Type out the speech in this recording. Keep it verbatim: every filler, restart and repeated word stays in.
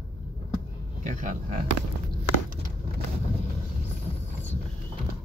क्या ख्याल है?